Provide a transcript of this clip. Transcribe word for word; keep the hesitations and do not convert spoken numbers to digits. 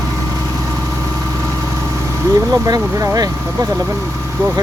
ดีมันล่มไปทั้งหมดพี่น้องเอ้ยแต่บ่สั่นแล้วมันตัว